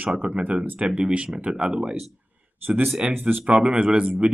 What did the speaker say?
Shortcut method and the step deviation method otherwise. So this ends this problem as well as video.